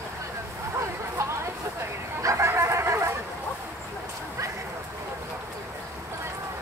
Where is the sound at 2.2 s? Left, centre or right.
Right.